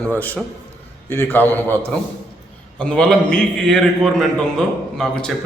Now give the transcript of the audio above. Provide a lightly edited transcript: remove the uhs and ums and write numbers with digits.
Wash, ఇది common bathroom. అందువల్ల మీకు ఏ రిక్వైర్మెంట్ ఉందో నాకు చెప్పి.